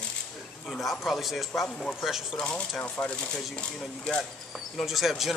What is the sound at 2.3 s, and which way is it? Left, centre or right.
Speech, centre.